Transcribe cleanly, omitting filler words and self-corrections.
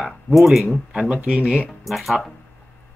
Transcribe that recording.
วูหลิงอันเมื่อกี้นี้นะครับ